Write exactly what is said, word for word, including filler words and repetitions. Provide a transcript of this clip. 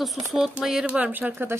Su soğutma yeri varmış arkadaşlar.